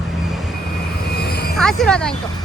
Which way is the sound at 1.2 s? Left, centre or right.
Left.